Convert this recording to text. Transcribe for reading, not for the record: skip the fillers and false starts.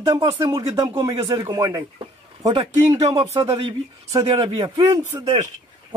দাম বাড়ছে, মুরগির দাম কমে গেছে, এরকম হয় নাই। ওটা kingdom of Saudi Arabia, Prince দেশ।